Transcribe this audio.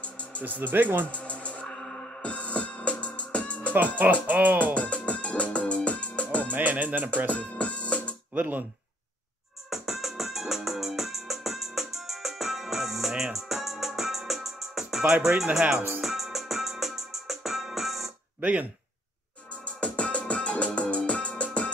This is the big one. Ho, ho, ho. Oh man, isn't that impressive? Little one. Oh man. Vibrating the house. Big one.